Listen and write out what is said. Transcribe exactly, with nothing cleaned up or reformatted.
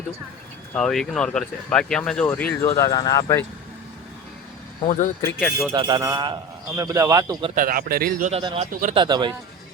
હવે ઇગ્નોર કરશે. બાકી અમે જો રીલ જોતા હતા અને આ ભાઈ હું જો ક્રિકેટ જોતા હતા અને આ- અમે બધા વાતો કરતા હતા. આપણે રીલ જોતા હતા અને વાતો કરતા હતા ભાઈ.